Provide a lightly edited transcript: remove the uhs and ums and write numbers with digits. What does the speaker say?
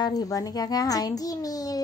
और हिबा ने क्या खाया? हाइन।